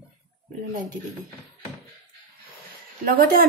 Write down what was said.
90 degree. লগতে।